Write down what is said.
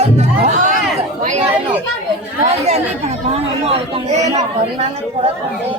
નહીં, પણ ભાણો ન આવે.